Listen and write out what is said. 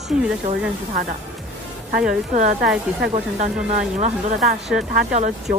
新余的时候认识他的。他有一次在比赛过程当中呢，赢了很多的大师，他钓了9。